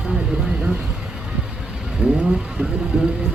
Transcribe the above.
ได้หรือไม่ครับ โอ้สายบันเทิง